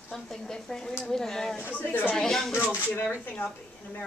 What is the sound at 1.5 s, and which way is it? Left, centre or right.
Speech, left.